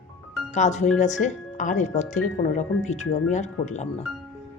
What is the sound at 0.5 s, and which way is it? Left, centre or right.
Speech, left.